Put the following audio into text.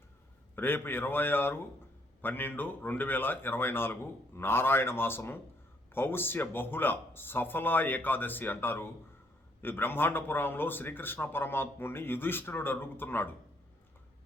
రేపు 26/12/2024 నారాయణ మాసము, పౌష్య బహుళ సఫలా ఏకాదశి అంటారు. ఈ బ్రహ్మాండ పురాణంలో శ్రీకృష్ణ పరమాత్ముణ్ణి యుధిష్ఠిరుడు అడుగుతున్నాడు.